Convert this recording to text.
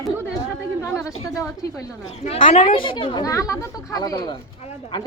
দুধের সাথে কিন্তু আনারসটা দেওয়া ঠিক হইলো না। আনারস। আলাদা তো খাবে।